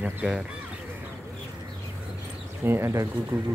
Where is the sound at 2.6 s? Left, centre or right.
Right.